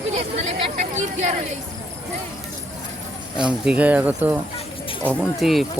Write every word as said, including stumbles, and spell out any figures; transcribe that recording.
এবং দীঘায় আগত অগুন্তি।